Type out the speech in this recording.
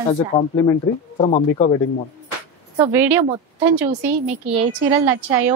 As a complimentary from Ambica Wedding Mall. So video మొత్తం చూసి మీకు ఏ చీరలు నచ్చాయో.